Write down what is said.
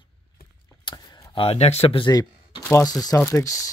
Next up is a Boston Celtics.